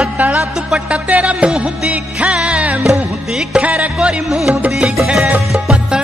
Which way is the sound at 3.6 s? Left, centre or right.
Right.